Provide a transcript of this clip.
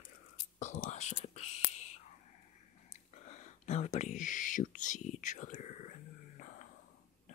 Classics. Now everybody shoots each other and.